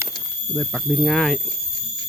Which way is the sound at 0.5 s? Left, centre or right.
Centre.